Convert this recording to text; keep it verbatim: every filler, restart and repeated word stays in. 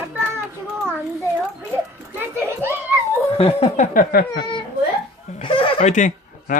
아빠가 지금 안 돼요? 나 왜? 화이팅! 하나.